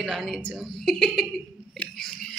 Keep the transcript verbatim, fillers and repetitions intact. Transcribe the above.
La ni chu.